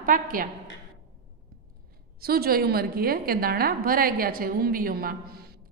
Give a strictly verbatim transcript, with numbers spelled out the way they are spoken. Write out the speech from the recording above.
પાક્યા. શું જોયું મરઘીએ? કે દાણા ભરાઈ ગયા છે ઉંબીઓમાં.